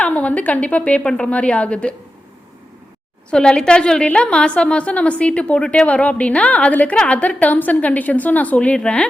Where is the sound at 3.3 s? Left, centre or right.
Centre.